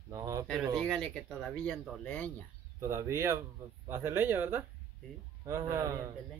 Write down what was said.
No, pero dígale que todavía ando leña. Todavía hace leña, ¿verdad? Sí. Ajá. Todavía ando leña.